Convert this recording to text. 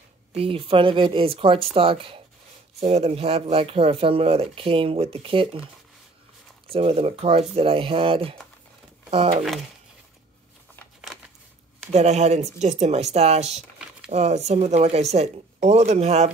The front of it is cardstock. Some of them have like her ephemera that came with the kit. Some of them are cards that I had. Just in my stash. Some of them, like I said, all of them have